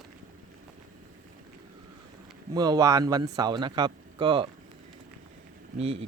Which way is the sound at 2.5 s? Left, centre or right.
Centre.